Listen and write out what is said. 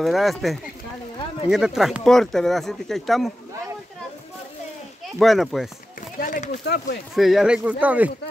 ¿Verdad? En este transporte, ¿verdad? Así que ahí estamos. Bueno, pues. ¿Ya le gustó, pues? Sí, ya le gustó.